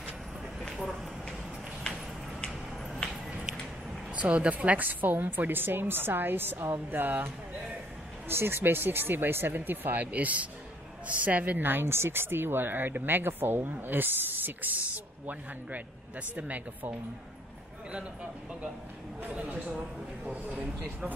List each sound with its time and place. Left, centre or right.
0.7 s a sound: centre
4.1 s a woman's voice: right
8.3 s a woman's voice: right
19.2 s a woman's voice: right